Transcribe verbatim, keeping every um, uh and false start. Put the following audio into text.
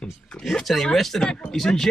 So they arrested him. He's in jail.